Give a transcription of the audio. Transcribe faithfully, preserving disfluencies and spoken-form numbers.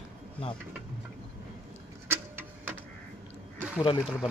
नाप पूरा लीटर बना।